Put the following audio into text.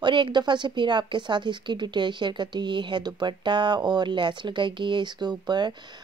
और एक दफ़ा से फिर आपके साथ इसकी डिटेल शेयर करती हूँ। ये है दुपट्टा और लेस लगाई गई है इसके ऊपर।